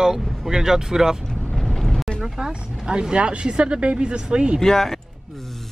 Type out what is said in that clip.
We're gonna drop the food off. Real fast? I doubt. She said the baby's asleep. Yeah.